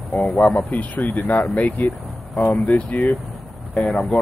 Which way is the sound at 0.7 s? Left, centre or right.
Left.